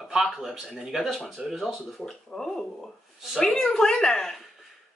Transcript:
Apocalypse, and then you got this one, so it is also the fourth. Oh. So, we didn't even plan that.